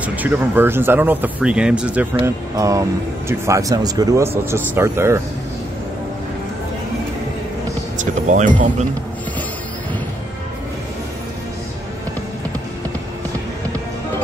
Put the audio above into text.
So two different versions. I don't know if the free games is different. Dude, 5 cent was good to us. Let's just start there. Let's get the volume pumping.